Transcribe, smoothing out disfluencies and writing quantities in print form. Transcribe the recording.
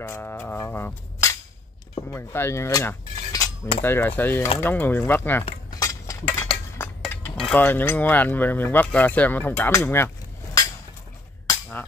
Là miền Tây nha cả nhà. Miền Tây là xây không giống người miền Bắc nha. Coi những anh về miền Bắc xem thông cảm giùm nha. Đó.